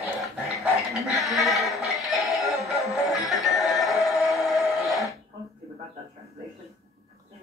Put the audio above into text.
Positive about that translation.